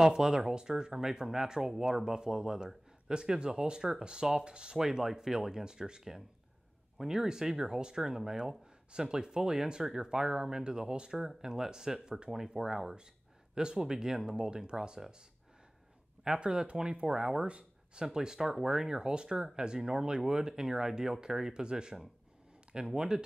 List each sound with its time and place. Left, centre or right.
0.0 s speech: centre
4.7 s speech: centre
16.3 s speech: right
17.2 s speech: centre
17.5 s a sound: right
18.0 s speech: centre